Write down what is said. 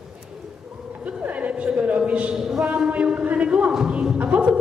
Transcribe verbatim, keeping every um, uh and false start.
Co ty najlepszego robisz? Wołam moje ukochane gołąbki. A po co?